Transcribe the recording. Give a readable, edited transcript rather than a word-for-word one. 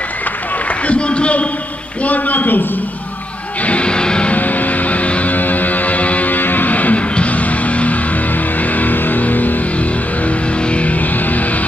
Here's one called White Knuckles.